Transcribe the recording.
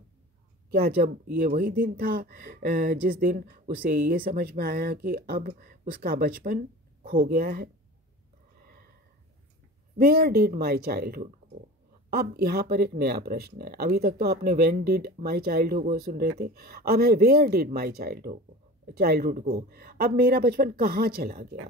क्या जब ये वही दिन था जिस दिन उसे ये समझ में आया कि अब उसका बचपन खो गया है? Where did my childhood go? अब यहाँ पर एक नया प्रश्न है। अभी तक तो आपने when did my childhood go सुन रहे थे, अब है where did my childhood go। अब मेरा बचपन कहाँ चला गया?